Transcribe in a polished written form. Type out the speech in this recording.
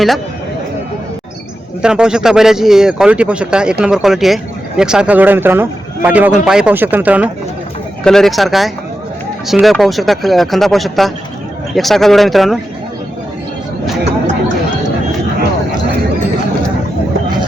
मित्रांनो, पाहू शकता बैलाची क्वालिटी पाहू शकता, एक नंबर क्वालिटी आहे. एकसारखा जोडा आहे मित्रांनो. पाठीमागून पाय पाहू शकता मित्रांनो, कलर एकसारखा आहे. शिंग पाहू शकता, खंदा पाहू शकता, एकसारखा जोडा आहे मित्रांनो.